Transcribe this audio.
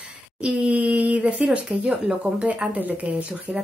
Y deciros que yo lo compré antes de que surgiera.